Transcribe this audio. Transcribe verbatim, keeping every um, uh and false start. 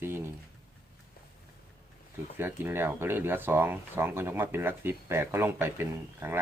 สี่นี่ ถือเสือกินแล้วก็เลยเหลือสองสองก็ยกมาเป็นหลักสิบแปดก็ลงไปเป็นข้างล่าง